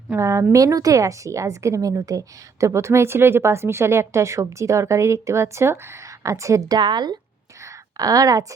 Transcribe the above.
মেনুতে আসি, আজকের মেনুতে। তো প্রথমেই ছিল এই যে পাঁচমিশালি একটা সবজি তরকারি দেখতে পাচ্ছ, আছে ডাল, আর আছে।